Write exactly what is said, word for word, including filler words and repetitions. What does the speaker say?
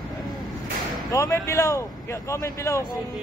Comment below. Comment below kung